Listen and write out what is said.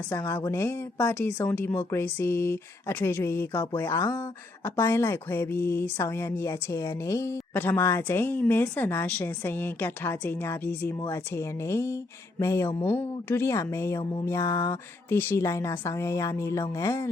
2025ခုနှစ်ပါတီစုံဒီမိုကရေစီအထွေထွေရွေးကောက်ပွဲအားအပိုင်းလိုက်ခွဲပြီးဆောင်ရွက်မည့်အခြေအနေပထမအကြိမ်မဲဆန္ဒရှင်စာရင်းကပ်ထားကြေညာပြီးစီးမှုအခြေအနေမဲရုံမှူးဒုတိယမဲရုံမှူးများသိရှိလိုက်နာဆောင်ရွက်ရမည့်လုပ်ငန်း။